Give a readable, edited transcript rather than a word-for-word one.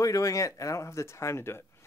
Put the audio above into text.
Doing it, and I don't have the time to do it.